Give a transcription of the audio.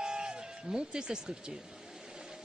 Monter sa structure.